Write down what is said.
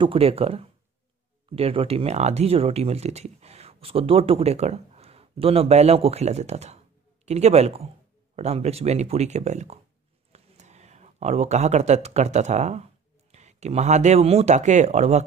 टुकड़े कर, 1.5 रोटी में आधी जो रोटी मिलती थी उसको 2 टुकड़े कर दोनों बैलों को खिला देता था। किनके बैल को? रामवृक्ष बेनीपुरी के बैल को। और वो कहा करता था कि महादेव मुंह ताके और वह